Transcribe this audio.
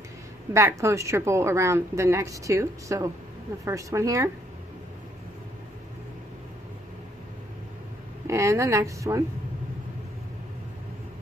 Back post triple around the next two. So the first one here and the next one.